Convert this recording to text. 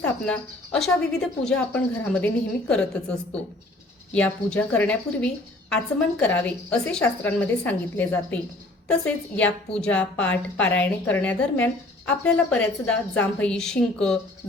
स्थापना अशा विविध पूजा आपण घरामध्ये नेहमी करतच असतो. या पूजा करण्यापूर्वी आचमन करावे असे शास्त्रांमध्ये सांगितले जाते. तसेच या पूजा पाठ पारायणे करण्यादरम्यान आपल्याला बऱ्याचदा जांभई, शिंक,